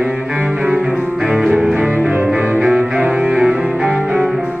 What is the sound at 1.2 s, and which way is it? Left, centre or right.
Music, right.